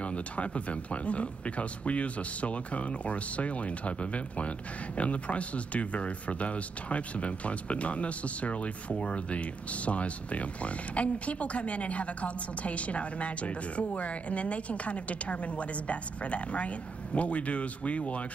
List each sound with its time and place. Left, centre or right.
0.0 s speech: left